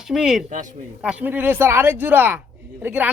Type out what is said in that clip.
Kashmir. Kashmiri. Kashmiri racer আরেক জোড়া। এটা কি?